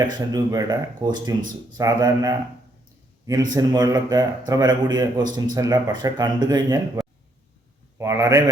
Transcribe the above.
ലക്ഷം രൂപയുടെ കോസ്റ്റ്യൂംസ്. സാധാരണ ഇങ്ങനെ സിനിമകളിലൊക്കെ അത്ര വില കൂടിയ കോസ്റ്റ്യൂംസ് അല്ല, പക്ഷെ കണ്ടു കഴിഞ്ഞാൽ വളരെ.